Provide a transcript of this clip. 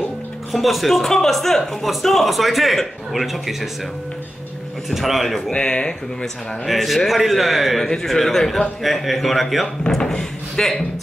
컨버스에서. 또 컨버스! 컨버스. 또! 컨버스 화이팅! 오늘 첫 게시했어요. 아무튼 자랑하려고. 네, 그놈의 자랑은 네, 18일 날 해주셔도 될 것 같아요. 네, 그만할게요. 네.